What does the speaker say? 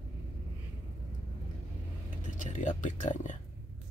Kita cari APK-nya.